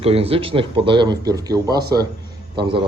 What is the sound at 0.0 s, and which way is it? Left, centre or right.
A man's voice, centre.